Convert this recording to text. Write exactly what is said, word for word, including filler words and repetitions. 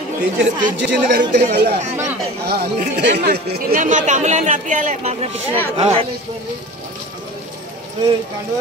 పింఛన్లు పెరుగుతాయి మళ్ళా. చిన్న మా తమ్ముళ్ళని రప్పియాలి మాకు రప్పించినట్టు.